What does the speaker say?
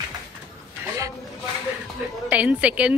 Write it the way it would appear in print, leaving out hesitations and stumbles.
10 seconds.